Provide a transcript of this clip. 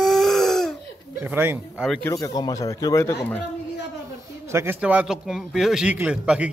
Efraín, a ver, quiero que comas, a ver, quiero verte comer. O sea que este vato con chicles, ¿para qué?